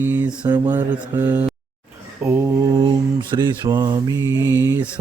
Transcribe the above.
Samarth. Om Shri Swami.